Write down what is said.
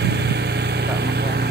Kita mơ̆ng